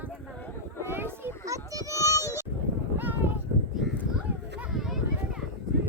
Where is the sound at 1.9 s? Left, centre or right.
Left.